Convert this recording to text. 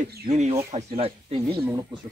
Nini o phaisinai tei nini mungno kuchuk.